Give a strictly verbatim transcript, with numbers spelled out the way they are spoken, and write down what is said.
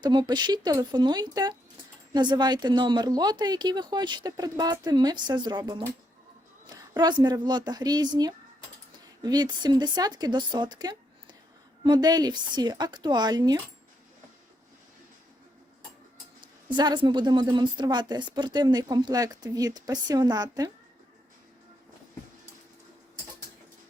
Тому пишіть, телефонуйте, називайте номер лота, який ви хочете придбати, ми все зробимо. Розміри в лотах різні, від сімдесятки до сотки. Моделі всі актуальні. Зараз ми будемо демонструвати спортивний комплект від Пасіонати.